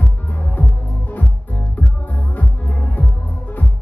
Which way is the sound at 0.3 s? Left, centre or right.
Left.